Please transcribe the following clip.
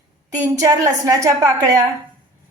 3-4 लसणाच्या पाकळ्या.